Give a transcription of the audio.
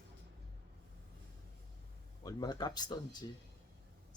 얼마나 깝치던지.